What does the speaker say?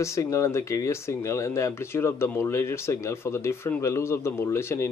Signal and the carrier signal and the amplitude of the modulated signal for the different values of the modulation.